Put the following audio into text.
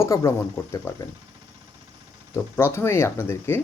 নৌকা ভ্রমণ করতে পারবেন। তো প্রথমেই আপনাদেরকে।